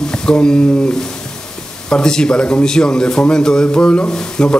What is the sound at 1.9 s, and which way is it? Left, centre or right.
Speech, centre.